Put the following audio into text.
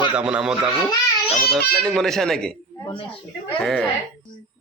যাব না, আমত যাবো, আমত প্ল্যানিং বনাইছা নেকি? হ্যাঁ।